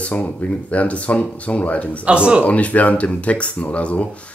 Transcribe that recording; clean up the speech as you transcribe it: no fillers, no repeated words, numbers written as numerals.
Während des Songwritings. Also Ach so. Auch nicht während dem Texten oder so.